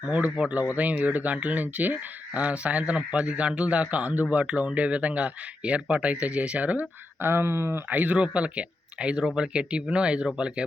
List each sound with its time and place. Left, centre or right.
0.3 s speech: centre
7.2 s speech: right
7.9 s speech: right